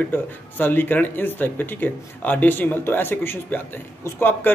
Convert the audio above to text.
सरलीकरण, इन टाइप पे, ठीक है, डेसिमल, तो ऐसे क्वेश्चंस पे आते हैं, उसको आप कर।